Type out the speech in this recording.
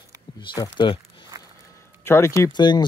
You just have to try to keep things